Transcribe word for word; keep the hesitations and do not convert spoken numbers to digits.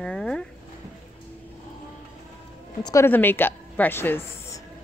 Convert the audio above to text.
Let's go to the makeup brushes.